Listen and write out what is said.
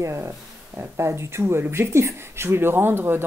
pas du tout l'objectif. Je voulais le rendre.